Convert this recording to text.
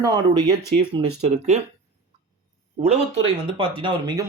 தமிழ்நாடுடைய chief மினிஸ்டருக்கு உளவுத்துறை வந்து பார்த்தீங்கன்னா ஒரு மிக